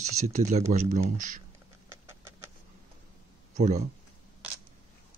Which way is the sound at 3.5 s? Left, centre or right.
Right.